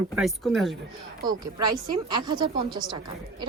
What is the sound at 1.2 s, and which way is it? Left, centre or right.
Speech, centre.